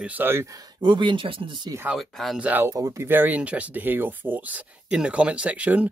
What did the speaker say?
So it will be interesting to see how it pans out. I would be very interested to hear your thoughts in the comment section.